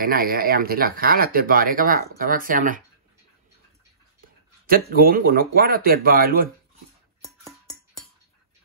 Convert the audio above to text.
Cái này em thấy là khá là tuyệt vời đấy các bạn. Các bác xem này. Chất gốm của nó quá là tuyệt vời luôn.